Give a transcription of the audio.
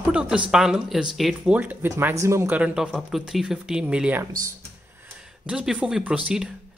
Output of this panel is 8 volt with maximum current of up to 350 milliamps. Just before we proceed,